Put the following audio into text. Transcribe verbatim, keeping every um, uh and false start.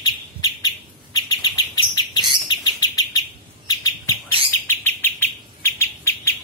(no speech)